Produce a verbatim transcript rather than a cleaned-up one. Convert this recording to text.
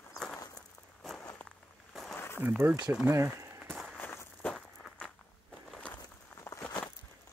And a bird sitting there.